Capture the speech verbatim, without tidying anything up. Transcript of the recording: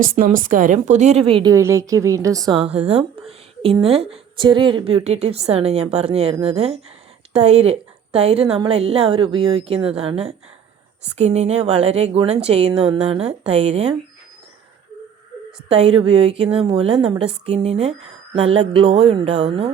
നമസ്കാരം, പുതിയൊരു വീഡിയോയിലേക്ക് വീണ്ടും സ്വാഗതം. ഇന്ന് ചെറിയൊരു ബ്യൂട്ടി ടിപ്സാണ് ഞാൻ പറഞ്ഞു തരുന്നത്. തൈര് തൈര് നമ്മളെല്ലാവരും ഉപയോഗിക്കുന്നതാണ്. സ്കിന്നിന് വളരെ ഗുണം ചെയ്യുന്ന ഒന്നാണ് തൈര്. തൈര് ഉപയോഗിക്കുന്നത് മൂലം നമ്മുടെ സ്കിന്നിന് നല്ല ഗ്ലോ ഉണ്ടാവുന്നു.